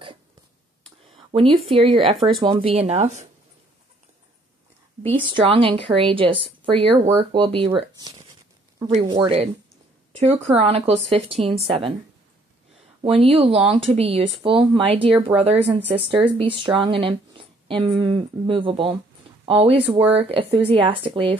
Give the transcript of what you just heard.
When you fear your efforts won't be enough, be strong and courageous, for your work will be rewarded. 2 Chronicles 15:7. When you long to be useful, my dear brothers and sisters, be strong and immovable. Always work enthusiastically.